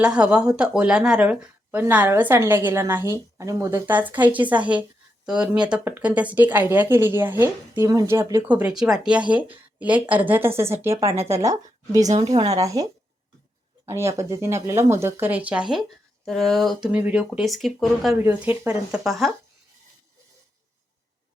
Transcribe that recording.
मला हवा होता ओला नारळ, पण नारळच आणला गेला नाही आणि मोदक तर आज खायचीच आहे. तर मी आता पटकन त्यासाठी एक आयडिया केलेली आहे. ती म्हणजे आपली खोबऱ्याची वाटी आहे, तिला एक अर्ध्या तासासाठी या पाण्यात त्याला भिजवून ठेवणार आहे आणि या पद्धतीने आपल्याला मोदक करायचे आहे. तर तुम्ही व्हिडिओ कुठे स्किप करू का, व्हिडिओ थेटपर्यंत पहा.